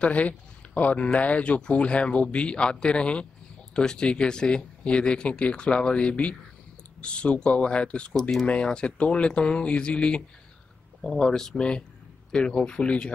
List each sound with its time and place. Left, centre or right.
0.0 s speech: left
8.2 s speech: centre
8.5 s speech: centre